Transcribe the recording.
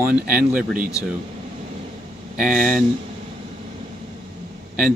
1 and Liberty 2. And